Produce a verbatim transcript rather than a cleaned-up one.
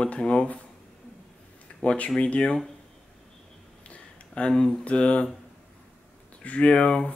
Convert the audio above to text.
Turn off, watch video, and uh, real.